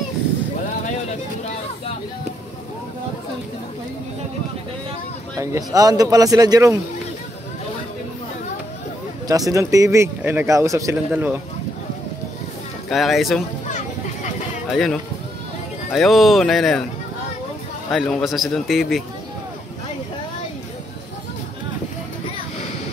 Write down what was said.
Wala kayo, nagturaot ka. Ayun guys. Ah, andun pala sila Jerome. Tsaka si Don TV. Ay, nagkausap silang dalawa. Kaya kay Isum. Ayun oh. Ayun, ayun, ayun. Ay, lumabas na si Don TV.